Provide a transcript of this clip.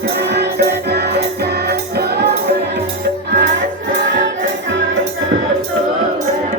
स्वागताचा सोहळा, हा स्वागताचा सोहळा.